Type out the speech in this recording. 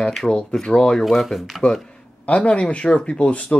Natural to draw your weapon. But I'm not even sure if people still